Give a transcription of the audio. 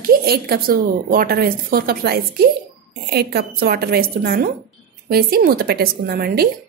8 cups water వేస్తూ 4 cups రైస్కి 8 cups water వేస్తున్నాను. వేసి మూత పెట్టేసుకుందామండి.